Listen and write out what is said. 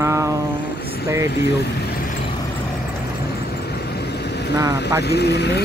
Stadium. Nah, pagi ini